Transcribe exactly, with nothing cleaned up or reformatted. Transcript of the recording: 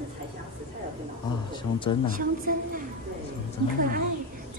啊，胸针啊，胸针啊，很可爱。